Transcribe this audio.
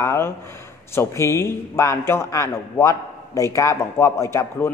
លសូភីបានចុះអនុវត្តដីកាបង្គាប់ឲ្យចាប់ខ្លួន។